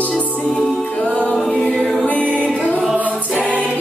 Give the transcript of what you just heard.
Sink, oh, here we go. Take